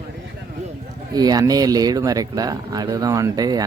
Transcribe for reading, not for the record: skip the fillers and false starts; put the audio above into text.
ఈ అన్నయ్య లేడు మరి ఇక్కడ, అడుగుదాం అంటే.